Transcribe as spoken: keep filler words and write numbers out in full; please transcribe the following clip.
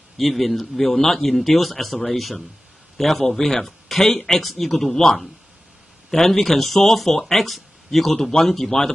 It will, will not induce acceleration. Therefore, we have kx equal to one. Then we can solve for x equal to one divided.